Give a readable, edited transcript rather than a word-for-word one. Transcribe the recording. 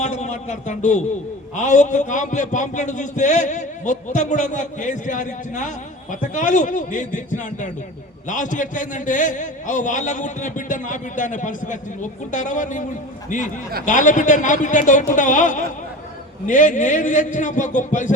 మాటలు మాట్లాడుతాడు. ఆ ఒక్క పాంప్లెట్ చూస్తే మొత్తం కూడా కేసీఆర్ ఇచ్చిన పథకాలు నేను తెచ్చిన అంటాడు. లాస్ట్ ఎట్లయిందంటే వాళ్ళకు పుట్టిన బిడ్డ నా బిడ్డ అనే పరిస్థితి వచ్చింది. ఒప్పుకుంటారా? నీ వాళ్ళ బిడ్డ నా బిడ్డ అంటే ఒప్పుకుంటావా? నేను తెచ్చిన పైసలు.